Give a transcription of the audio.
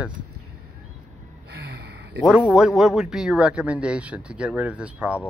What would be your recommendation to get rid of this problem?